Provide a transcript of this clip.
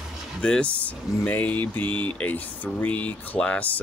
This may be a 3-class